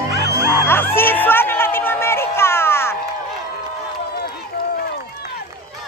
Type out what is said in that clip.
Así suena Latinoamérica.